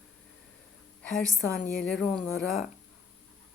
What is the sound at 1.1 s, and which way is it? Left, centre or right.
Speech, centre.